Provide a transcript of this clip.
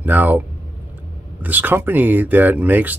Now, this company that makes